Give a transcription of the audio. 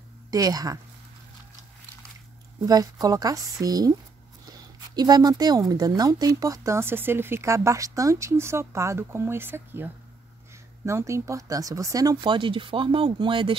Terra. Vai colocar assim e vai manter úmida. Não tem importância se ele ficar bastante ensopado como esse aqui, ó. Não tem importância. Você não pode de forma alguma deixar.